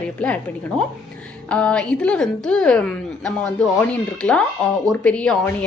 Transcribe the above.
கறிவேப்பிலை ஆட் பண்ணிக்கணும். இதில் வந்து நம்ம வந்து ஆனியன் இருக்கலாம், ஒரு பெரிய ஆனியன்.